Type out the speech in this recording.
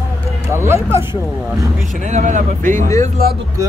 Tá lá embaixo, lá. Bicho, nem vai dar pra Vem desde lá do canto.